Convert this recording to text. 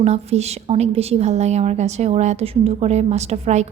Tuna fish অনেক বেশি ভালো লাগে আমার কাছে। ওরা এত সুন্দর করে মাছটা ফ্রাই।